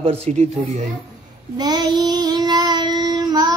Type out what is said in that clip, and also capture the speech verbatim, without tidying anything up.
पर सीटी थोड़ी आई। بين.